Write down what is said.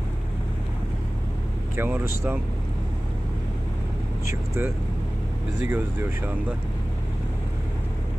Kemal Ustam çıktı. Bizi gözlüyor şu anda.